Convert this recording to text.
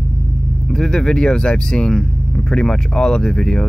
Through the videos I've seen, pretty much all of the videos,